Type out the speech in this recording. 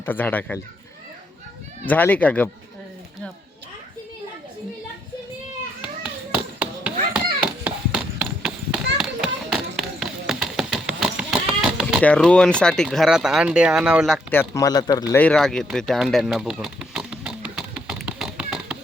आता झाडाखाली झाली का गप? त्या रोहनसाठी घरात अंडे आणावं लागतात. मला तर लय राग येतोय त्या अंड्यांना बघून.